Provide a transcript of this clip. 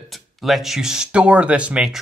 lets you store this matrix.